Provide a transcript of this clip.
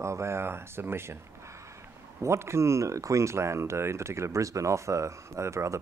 Of our submission. What can Queensland, in particular Brisbane, offer over other